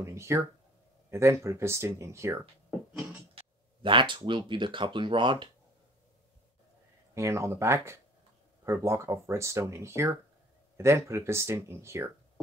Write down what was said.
In here, and then put a piston in here. That will be the coupling rod. And on the back, put a block of redstone in here, and then put a piston in here.